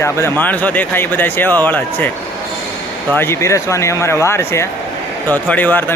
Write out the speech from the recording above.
આ બધા માણસો દેખાય એ બધા સેવાવાળા જ છે. તો હજી પીરસવાની અમારે વાર છે, તો થોડી વાર તમે.